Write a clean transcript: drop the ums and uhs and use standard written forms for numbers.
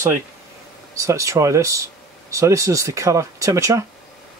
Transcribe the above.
See, so let's try this. So this is the colour temperature.